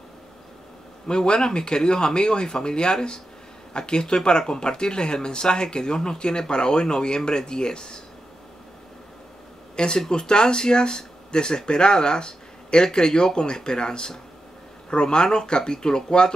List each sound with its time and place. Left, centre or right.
1.0 s speech: left
9.8 s speech: left